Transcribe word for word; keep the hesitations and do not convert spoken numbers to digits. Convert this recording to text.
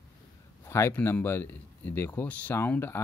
Five number देखो, sound.